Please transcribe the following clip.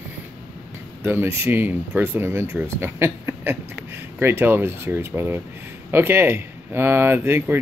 The Machine, Person of Interest. Great television series, by the way. Okay, I think we're